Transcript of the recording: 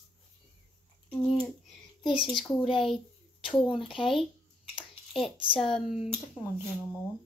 This is called a tourniquet. It's Different one to a normal one.